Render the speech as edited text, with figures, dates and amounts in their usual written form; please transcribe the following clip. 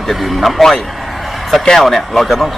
จะดื่มน้ำอ้อย สักแก้วเนี่ยเราจะต้อง